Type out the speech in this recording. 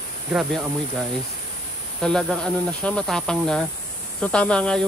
Grabe ang amoy, guys. Talagang ano na siya, matapang na. So tama nga yung